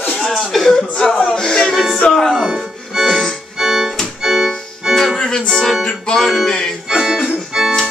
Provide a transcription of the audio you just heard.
Davidson! Never even said goodbye to me.